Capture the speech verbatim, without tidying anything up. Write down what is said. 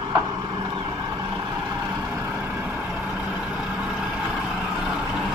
(no speech)